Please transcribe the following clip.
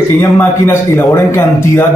Pequeñas máquinas elaboran cantidad.